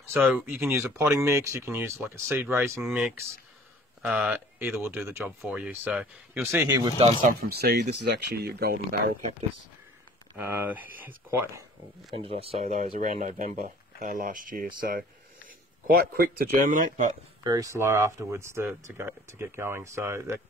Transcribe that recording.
So you can use a potting mix, you can use like a seed raising mix. Either will do the job for you. So you'll see here we've done some from seed. This is actually a golden barrel cactus. It's quite, when did I sow those? Around November last year. So quite quick to germinate, but very slow afterwards to get going. So that